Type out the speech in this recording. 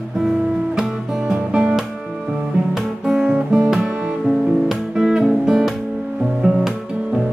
(no speech)